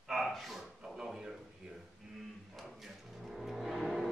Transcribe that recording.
Ah, sure. No, here. Yeah.